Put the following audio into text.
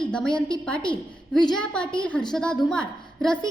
Damayanti Patil, Vijaya Patil, Harshada Dhumal, Rasik.